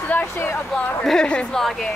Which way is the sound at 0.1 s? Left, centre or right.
Left.